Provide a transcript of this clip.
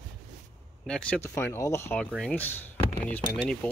Next, you have to find all the hog rings. I'm going to use my mini bolt.